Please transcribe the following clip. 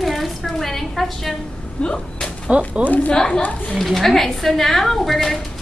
Hands for winning. Catch Jim. Oh. Okay, so now we're gonna